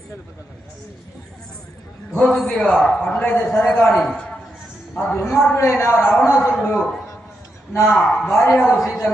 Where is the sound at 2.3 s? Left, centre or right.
Centre.